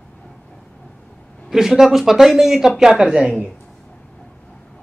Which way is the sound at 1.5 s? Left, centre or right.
Centre.